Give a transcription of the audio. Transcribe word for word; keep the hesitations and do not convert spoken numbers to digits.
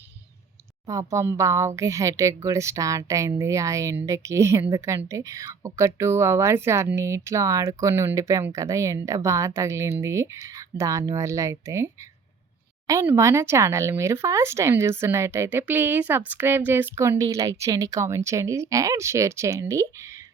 పాపం బావకి హెడేక్ కూడా స్టార్ట్ అయింది ఆ ఎండకి. ఎందుకంటే ఒక టూ అవర్స్ ఆ నీటిలో ఆడుకొని ఉండిపోయాం కదా! ఎండ బాగా తగిలింది దానివల్ల అయితే. అండ్ మన ఛానల్ మీరు ఫస్ట్ టైం చూస్తున్నట్టయితే ప్లీజ్ సబ్స్క్రైబ్ చేసుకోండి, లైక్ చేయండి, కామెంట్ చేయండి అండ్ షేర్ చేయండి.